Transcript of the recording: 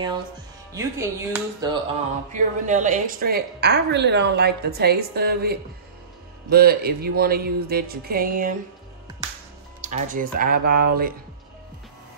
You can use the pure vanilla extract. I really don't like the taste of it, but if you want to use that, you can. I just eyeball it.